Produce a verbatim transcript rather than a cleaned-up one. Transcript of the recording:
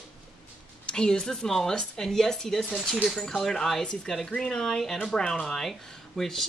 He is the smallest, and yes, he does have two different colored eyes. He's got a green eye and a brown eye, which